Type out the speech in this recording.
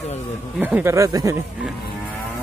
Bang perut ini.